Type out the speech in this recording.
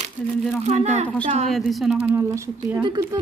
যেন ওখান অত কষ্ট করিয়া দিছইন, ওখানে আল্লাহ শুক্রিয়া।